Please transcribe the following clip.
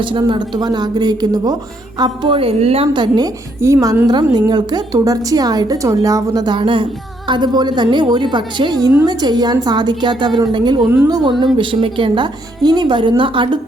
ദർശനം നടത്തുവാൻ ആഗ്രഹിക്കുന്നുവോ അപ്പോഴെല്ലാം തന്നെ ഈ മന്ത്രം നിങ്ങൾക്ക് തുടർച്ചയായിട്ട് ചൊല്ലാവുന്നതാണ്. അതുപോലെ തന്നെ ഒരു പക്ഷേ ഇന്ന് ചെയ്യാൻ സാധിക്കാത്തവരുണ്ടെങ്കിൽ ഒന്നുകൊണ്ടും വിഷമിക്കേണ്ട. ഇനി വരുന്ന അടുത്ത